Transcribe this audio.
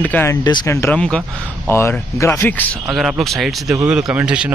का and disc and drum का। और ग्राफिक्स अगर आप लोग साइड से देखोगे तो कमेंट सेक्शन।